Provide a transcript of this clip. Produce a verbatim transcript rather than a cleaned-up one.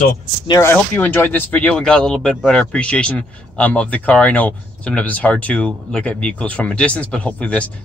So, Nira, I hope you enjoyed this video and got a little bit better appreciation um, of the car. I know sometimes it's hard to look at vehicles from a distance, but hopefully this